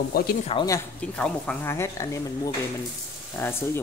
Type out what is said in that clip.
Có 9 khẩu nha, 9 khẩu 1/2 hết, anh em mình mua về mình sử dụng.